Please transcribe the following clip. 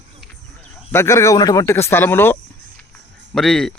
దగ్గరగా ఉన్నటువంటి స్థలములో మరి.